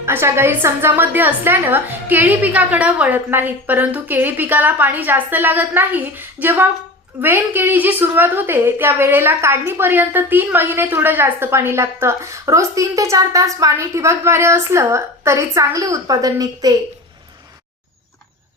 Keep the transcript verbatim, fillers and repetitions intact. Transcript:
अशा गैरसमजामध्ये असल्यानं केळी पिकाकडे वळत नाहीत. परंतु केळी पिकाला पाणी जास्त लागत नाही. जेव्हा वेन केळीची सुरुवात होते त्या वेळेला काढणीपर्यंत तीन महिने थोडं जास्त पाणी लागतं. रोज तीन ते चार तास पाणी ठिबकद्वारे असलं तरी चांगले उत्पादन निघते.